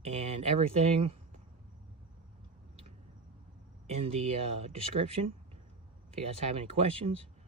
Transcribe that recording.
And everything in the description. If you guys have any questions.